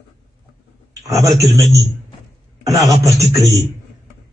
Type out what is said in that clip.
Abar kelmeni ana ga parti créé.